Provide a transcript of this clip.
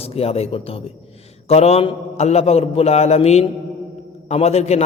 আদায় করতে হবে। কারণ আল্লাহ পাক রব্বুল আলামিন আমাদেরকে।